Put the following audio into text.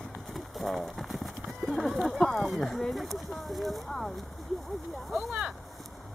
Oh. Nee, dit is wel heel oud. Oma!